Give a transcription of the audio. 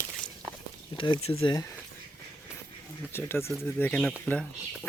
এটা হচ্ছে যে বিষয়টা হচ্ছে যে দেখেন আপনারা।